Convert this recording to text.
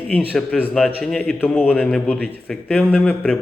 Інше призначення і тому вони не будуть ефективними при